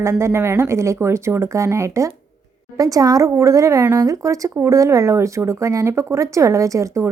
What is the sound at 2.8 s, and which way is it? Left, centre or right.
Speech, right.